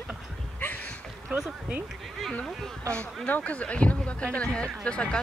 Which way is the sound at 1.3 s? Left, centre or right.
Right.